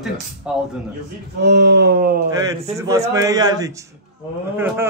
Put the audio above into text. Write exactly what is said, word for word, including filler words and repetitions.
Aldığını. Oo, Evet, sizi basmaya geldik. Oo.